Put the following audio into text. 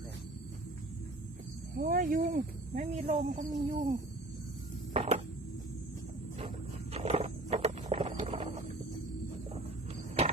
โอ้ยยุง ไม่มีลมก็มียุง